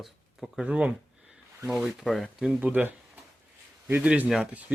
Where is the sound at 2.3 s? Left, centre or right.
Centre.